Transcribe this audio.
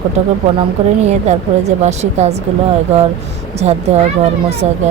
ঠাকুর প্রণাম করে নিয়ে তারপরে যে বাসি কাজগুলো হয়, ঘর ঝাড় দেওয়া, ঘর মোছা,